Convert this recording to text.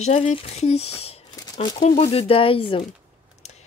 J'avais pris un combo de dies.